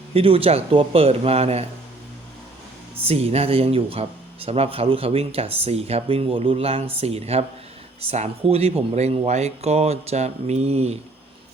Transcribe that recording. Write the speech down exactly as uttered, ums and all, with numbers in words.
ที่ดูจากตัวเปิดมาเนี่ย สี่น่าจะยังอยู่ครับสำหรับขารูดขาวิ่งจัด สี่ ครับ วิ่งวนรุ่นล่าง สี่ นะครับ สาม คู่ที่ผมเล็งไว้ก็จะมี